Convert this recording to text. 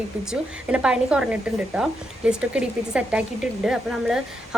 ഇടിപ്പിച്ചു. പിന്നെ പനി കുറഞ്ഞിട്ടുണ്ട് കേട്ടോ. ലിസ്റ്റൊക്കെ ഇടിപ്പിച്ച് സെറ്റാക്കിയിട്ടുണ്ട്. അപ്പോൾ നമ്മൾ